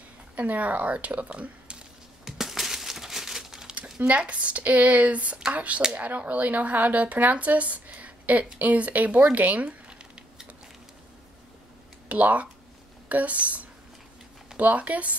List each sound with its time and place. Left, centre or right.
0.4 s speech: right
2.2 s a sound: centre
4.0 s speech: right
12.1 s speech: right